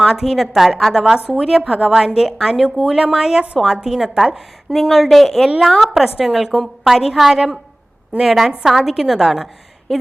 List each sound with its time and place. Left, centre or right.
0.0 s a woman's voice: centre
4.7 s speech: centre
5.8 s a woman's voice: centre